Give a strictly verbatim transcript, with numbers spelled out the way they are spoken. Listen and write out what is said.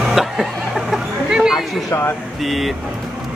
Action shot. The.